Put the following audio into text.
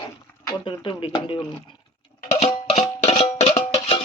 போட்டுக்கிட்டு இப்படி கிண்டி விடணும்.